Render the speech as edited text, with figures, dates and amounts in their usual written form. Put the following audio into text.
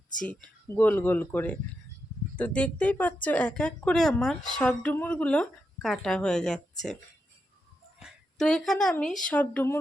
গোল গোল করে। তো দেখতেই পাচ্ছ এক এক করে আমার সব ডুমুরগুলো কাটা হয়ে যাচ্ছে। তো এখানে আমি সব ডুমুর।